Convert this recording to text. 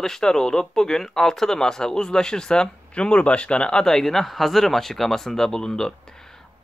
Kılıçdaroğlu bugün altılı masa uzlaşırsa Cumhurbaşkanı adaylığına hazırım açıklamasında bulundu.